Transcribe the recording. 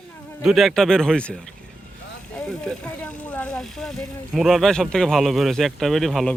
দুইটা একটা বের হয়েছে আর কি। মুরাটাই সব থেকে ভালো বের হয়েছে, একটা বেরই ভালো।